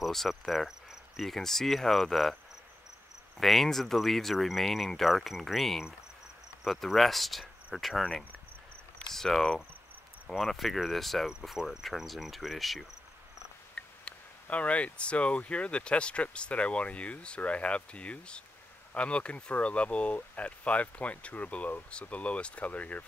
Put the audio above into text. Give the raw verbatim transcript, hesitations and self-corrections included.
Close up there. But you can see how the veins of the leaves are remaining dark and green, but the rest are turning. So I want to figure this out before it turns into an issue. All right, so here are the test strips that I want to use, or I have to use. I'm looking for a level at five point two or below, so the lowest color here.